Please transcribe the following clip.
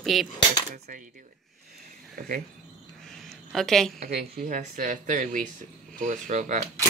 Beep. That's how you do it. Okay? Okay. Okay, who has the third least coolest robot?